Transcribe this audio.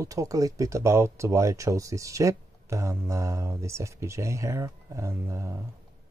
We'll talk a little bit about why I chose this chip and this FPGA here, and.